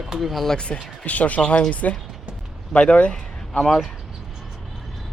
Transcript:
খুবই ভালো লাগছে, ঈশ্বর সহায় হয়েছে। By the way, আমার।